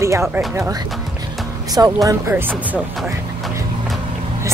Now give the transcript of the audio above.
Out right now. I saw one person so far.